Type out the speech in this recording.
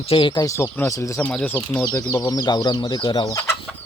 हे काही स्वप्न असेल, जसं माझं स्वप्न होतं की बाबा मी गावरानमध्ये करावं.